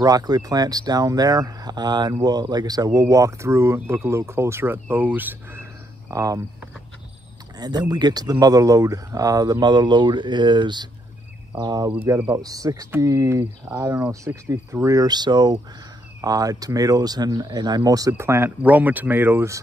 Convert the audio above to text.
Broccoli plants down there, and we'll, like I said, we'll walk through and look a little closer at those. And then we get to the Motherlode. The Motherlode is, we've got about 60, I don't know, 63 or so tomatoes, and I mostly plant Roma tomatoes.